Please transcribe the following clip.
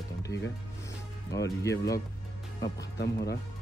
हूँ, ठीक है। और ये व्लॉग अब ख़त्म हो रहा।